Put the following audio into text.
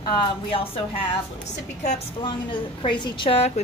We also have little sippy cups belonging to Crazy Chuck.